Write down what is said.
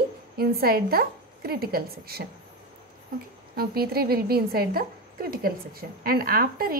inside the critical section. Okay, now P3 will be inside the critical section, and after